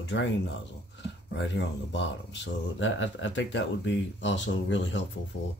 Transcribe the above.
Drain nozzle right here on the bottom. So that I think that would be also really helpful for.